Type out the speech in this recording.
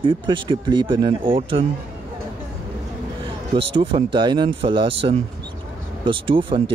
Übrig gebliebenen Orten wirst du von deinen verlassen, wirst du von